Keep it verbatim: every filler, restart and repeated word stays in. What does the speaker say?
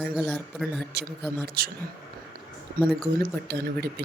అంగలార్పును నాట్యముగా మార్చును, మన గోనె పట్టాను విడిపి.